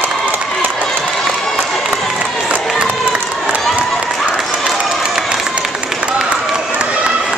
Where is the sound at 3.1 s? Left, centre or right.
Right.